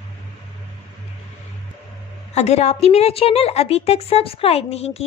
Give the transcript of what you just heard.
अगर आपने मेरा चैनल अभी तक सब्सक्राइब नहीं किया।